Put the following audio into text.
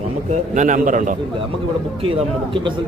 നമുക്ക് എന്നാ നമ്പറുണ്ടോ? ഇല്ല, നമുക്ക് ഇവിടെ ബുക്ക് ചെയ്താൽ ബുക്കിംഗ്.